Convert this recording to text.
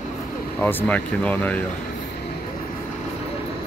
Olha as maquinonas aí, ó.